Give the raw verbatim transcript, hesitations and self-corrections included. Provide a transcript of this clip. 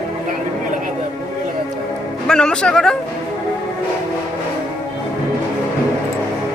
বা নমস্কার করো।